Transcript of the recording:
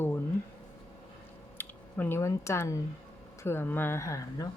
วันนี้วันจันทร์เผื่อมาหาเนาะ